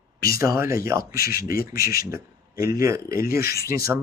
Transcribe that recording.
Bizde hala 60 yaşında, 70 yaşında, 50 yaş üstü insanlar.